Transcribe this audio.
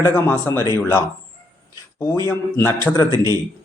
മാസം വരെയുള്ള പൂയം നക്ഷത്രത്തിന്റെ